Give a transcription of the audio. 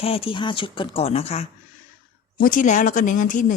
ค่ที่ 5 ชุดกันก่อนนะคะ งวดที่แล้วเราก็เน้นกันที่